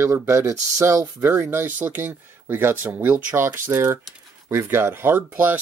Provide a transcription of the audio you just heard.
Bed itself, very nice looking. We got some wheel chocks there. We've got hard plastic.